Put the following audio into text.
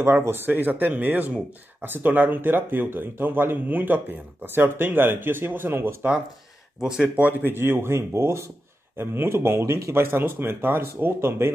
Levar vocês até mesmo a se tornar um terapeuta. Então vale muito a pena, tá certo? Tem garantia, se você não gostar, você pode pedir o reembolso. É muito bom. O link vai estar nos comentários ou também.